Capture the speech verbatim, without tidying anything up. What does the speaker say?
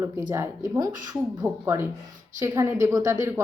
যায় এবং সুখ ভোগ করে। সেখানে দেবতাদের।